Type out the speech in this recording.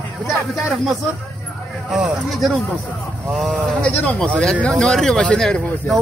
بتعرف مصر؟ إحنا جنوب مصر. إحنا جنوب مصر يعني نوريهم عشان يعرفوا بس يعني.